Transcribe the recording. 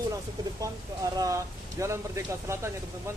Langsung ke depan ke arah Jalan Merdeka Selatan ya teman-teman.